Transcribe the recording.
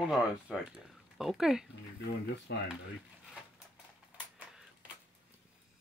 Hold on a second. Okay. You're doing just fine, buddy.